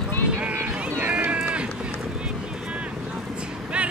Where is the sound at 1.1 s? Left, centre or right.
Right.